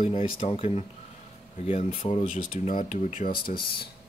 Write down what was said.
Nice Duncan. Again, photos just do not do it justice.